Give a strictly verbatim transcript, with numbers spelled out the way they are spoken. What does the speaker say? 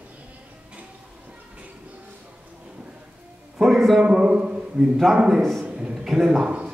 For example, with darkness and clear light.